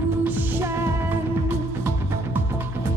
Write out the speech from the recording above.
Revolution.